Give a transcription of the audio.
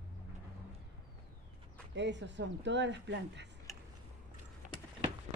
Esas son todas las plantas.